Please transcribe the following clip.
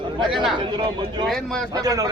ಸರಿನಾ? ಏನ್ ವ್ಯವಸ್ಥೆ?